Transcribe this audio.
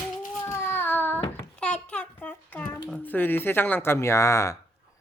우와, 사탕. 소율이 새 장난감이야.